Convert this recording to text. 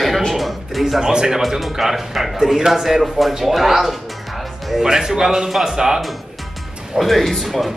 Pênalti, mano. 3-0. Nossa, ainda bateu no cara, que cagada. 3-0 fora de casa. É, parece o Galo ano passado. Olha isso, mano.